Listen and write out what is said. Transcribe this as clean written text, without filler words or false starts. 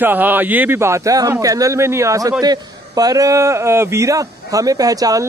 हाँ ये भी बात है, हम कैनल में नहीं आ सकते, पर वीरा हमें पहचान।